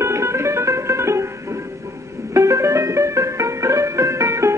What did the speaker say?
(no speech)